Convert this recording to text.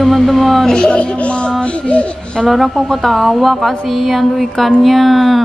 Teman-teman, ikannya mati. Elora kok ketawa, kasihan tuh ikannya.